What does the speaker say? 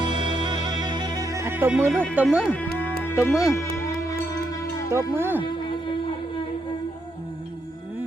อ่ะตบมือลูกตบมือ ตบมือ ตบมือ